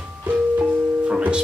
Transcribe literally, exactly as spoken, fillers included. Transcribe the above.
From